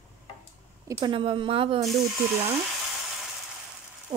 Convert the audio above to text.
இப்போ நம்ம மாவை வந்து ஊற்றிடலாம்.